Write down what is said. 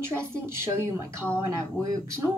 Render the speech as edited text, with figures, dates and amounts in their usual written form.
Interesting to show you my car and how it works and all.